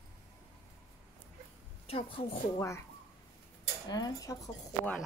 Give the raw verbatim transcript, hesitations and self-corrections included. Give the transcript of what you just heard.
ชอบเข้าครัว ชอบเข้าครัวเหรอ?